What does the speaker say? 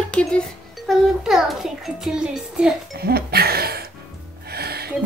Kiedyś pamiętałam tylko liście.